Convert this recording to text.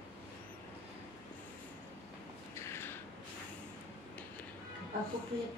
Kapag.